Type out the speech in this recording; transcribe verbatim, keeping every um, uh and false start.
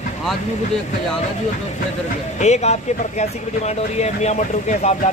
आदमी को देख के जाएगा जी तो क्षेत्र के। एक आपके प्रत्याशी की भी डिमांड हो रही है, मियां मटरू के हिसाब।